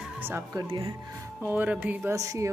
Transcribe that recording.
साफ़ कर दिया है। और अभी बस ये।